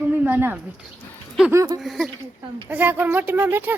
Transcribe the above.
ભૂમિમાં ના બેઠા. પછી આ કોણ મોટીમાં બેઠા.